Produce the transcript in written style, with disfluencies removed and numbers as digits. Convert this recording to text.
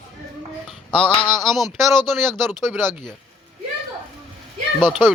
આમ આમ ફેરવતો ને એક ધારું થોભી રાખીએ. બસ થોભી.